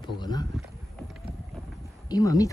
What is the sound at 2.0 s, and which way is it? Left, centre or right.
Speech, centre.